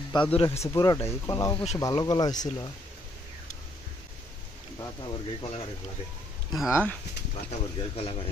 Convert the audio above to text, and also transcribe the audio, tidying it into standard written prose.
বাদুরে খেয়েছে পুরোটাই। কলা অবশ্য ভালো কলা হয়েছিল। হ্যাঁ।